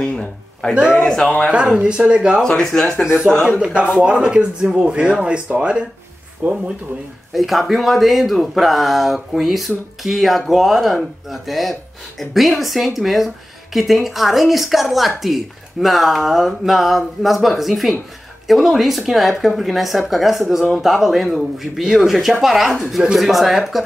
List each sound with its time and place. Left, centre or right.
0.0 s speech: centre
1.5 s speech: centre
2.4 s speech: centre
3.0 s speech: centre
7.3 s speech: centre